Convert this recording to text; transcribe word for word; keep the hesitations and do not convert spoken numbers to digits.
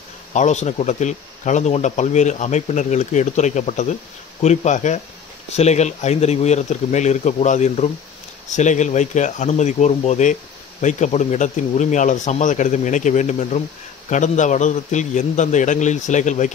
ஆலோசனைக் கூட்டத்தில் கலந்து கொண்ட பல்வேறு அமைப்பினர்களுக்கு எடுத்துரைக்கப்பட்டது. குறிப்பாக சிலைகள் ஐந்தடி உயரத்திற்கு மேல் இருக்கக்கூடாது என்றும், சிலைகள் வைக்க அனுமதி கோரும் போதே வைக்கப்படும் இடத்தின் உரிமையாளர் சம்மத கடிதம் இணைக்க வேண்டும் என்றும், கடந்த வருடத்தில் எந்தெந்த இடங்களில் சிலைகள் வைக்க.